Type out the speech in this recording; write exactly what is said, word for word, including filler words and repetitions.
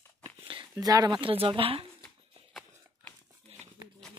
जाडो मात्र जग्गा।